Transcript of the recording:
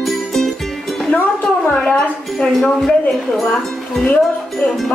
No tomarás el nombre de Jehová tu Dios en vano.